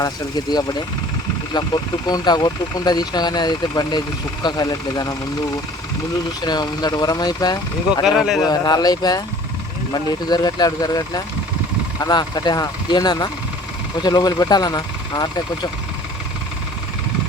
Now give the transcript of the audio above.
అసలుకి దిగబడి ఇట్లా కొట్టుకుంటా కొట్టుకుంటా తీసినా కానీ అదైతే బండి అయితే సుక్క కలట్లేదు అన్న. ముందు ముందు చూస్తేనేమో ముందట వరం అయిపోయా, ఇంకో కర్ర లేదా? రాళ్ళు అయిపోయా, బండి ఎటు జరగట్లే అటు జరగట్లే అన్న. కట్టే తీయండి అన్న, కొంచెం లోపలి పెట్టాలన్న. అట్లే కొంచెం.